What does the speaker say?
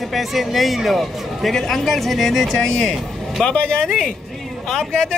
पैसे नहीं लो, लेकिन अंकल से लेने चाहिए। बाबा जानी, आप कहते।